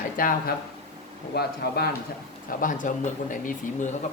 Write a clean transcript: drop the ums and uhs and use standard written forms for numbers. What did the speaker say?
เจ้าครับ เพราะว่าชาวบ้านชาวเมืองคนไหนมีฝีมือเขาก็